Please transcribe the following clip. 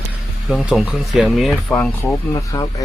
เครื่องส่งเครื่องเสียงมีให้ฟังครบนะครับ